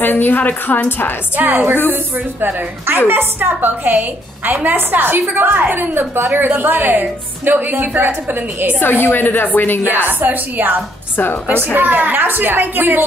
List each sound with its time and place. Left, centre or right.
0.0 s a woman's voice: left
0.8 s a woman's voice: left
1.3 s a woman's voice: right
3.1 s a woman's voice: right
9.0 s a woman's voice: left
9.8 s a woman's voice: right